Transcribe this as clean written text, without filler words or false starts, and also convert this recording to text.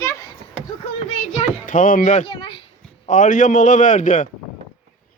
Tokumu vereceğim. Tamam, ver. Yengeme. Arya mola verdi.